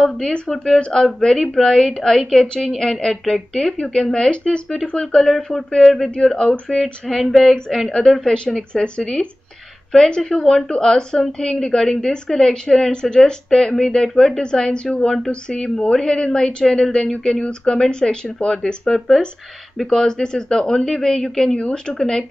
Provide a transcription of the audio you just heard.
Of these footwears are very bright, eye-catching and attractive. You can match this beautiful color footwear with your outfits, handbags and other fashion accessories. Friends, if you want to ask something regarding this collection and suggest me that what designs you want to see more here in my channel, then you can use comment section for this purpose, because this is the only way you can use to connect.